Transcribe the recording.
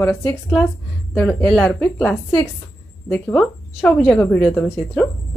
ଆମର 6 କ୍ଲାସ୍, ତେଣୁ LRP class 6 ଦେଖିବ, ସବୁଯାକ ଭିଡ଼ିଓ ତୁମେ ସେଥିରୁ।